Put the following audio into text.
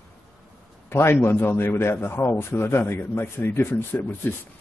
plain ones on there without the holes, because I don't think it makes any difference. It was just